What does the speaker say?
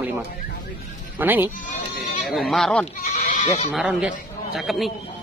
5. Mana ini? Oh, maron. Guys, maron guys. Cakep nih.